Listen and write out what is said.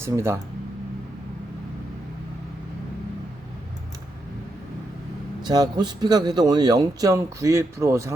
자, 코스피가 그래도 오늘 0.91%